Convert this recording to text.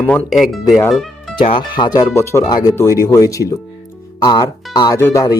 এমন এক দেয়াল যা হাজার বছর আগে তৈরি হয়েছিল আর আজও দাঁড়িয়ে।